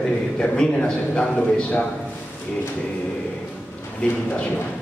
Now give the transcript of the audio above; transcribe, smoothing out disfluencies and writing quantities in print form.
Terminen aceptando esa limitación.